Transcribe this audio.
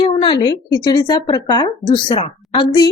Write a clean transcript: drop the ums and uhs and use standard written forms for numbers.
घेऊन आले खिचडीचा प्रकार दुसरा. अगदी.